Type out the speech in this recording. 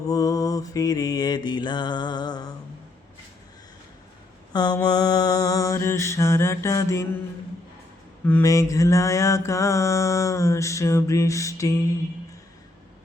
ফিরিয়ে দিলাম। আমার সারাটা দিন মেঘলা আকাশ বৃষ্টি।